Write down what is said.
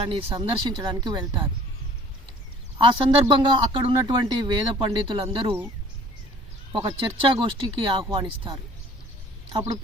సందర్శించడానికి వెళ్తారు. ఆ సందర్భంగా అక్కడ ఉన్నటువంటి వేద పండితులందరూ ఒక చర్చాగోష్ఠికి ఆహ్వానిస్తారు. అప్పుడు